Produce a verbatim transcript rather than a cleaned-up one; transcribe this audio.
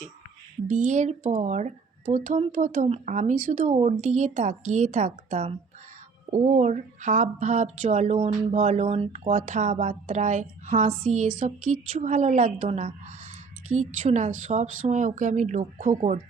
বিয়ের পর প্রথম প্রথম আমি শুধু ওর দিকে তাকিয়ে থাকতাম। ওর হাবভাব, চলন ভলন, কথাবার্তায় হাসি, এসব কিচ্ছু ভালো লাগতো না, কিচ্ছু না। সব সময় ওকে আমি লক্ষ্য করতাম।